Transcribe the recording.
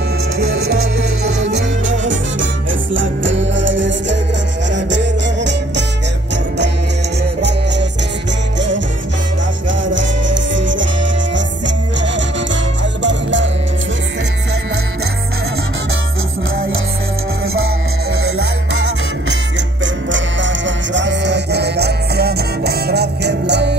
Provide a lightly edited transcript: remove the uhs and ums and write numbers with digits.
Tierra de remolinos, es la cuna de este gran jaranero, que por nombre lleva Carlos Castillo, la cara de su gran pasión. Al bailar su esencia enaltece, sus raíces lleva en el alma, siempre porta con gracia y elegancia, traje blanco.